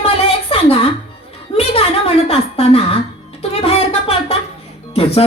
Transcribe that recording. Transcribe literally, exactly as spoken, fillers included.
मला एक सांगा, मी गाणं म्हणत असताना तुम्ही बाहेर का पळता? त्याचा.